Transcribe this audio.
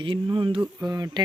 ಇನ್ನೂ ಒಂದು.